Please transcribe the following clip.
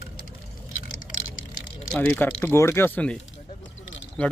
అది కరెక్ట్ గోడకే వస్తుంది.